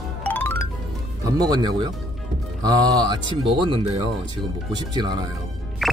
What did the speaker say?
밥 먹었냐고요? 아, 아침 먹었는데요. 지금 먹고 싶진 않아요.